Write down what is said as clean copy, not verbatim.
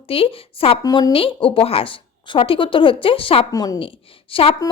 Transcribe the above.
সাপমন্নি, উপহাস। সঠিক উত্তর হচ্ছে সাপমন্নি।